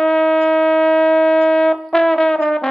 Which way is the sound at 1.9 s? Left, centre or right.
Left.